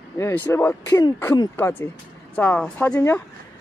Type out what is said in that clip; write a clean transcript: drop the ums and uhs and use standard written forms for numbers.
예, 실버퀸 금까지. 자, 사진이요.